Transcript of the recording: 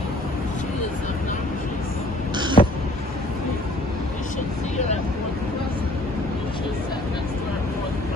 She is obnoxious. You should see her at Fourth Plus. You should sat next to her at Fourth.